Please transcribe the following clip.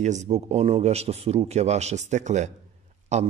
Je zbog onoga što su ruke vaše stekle, a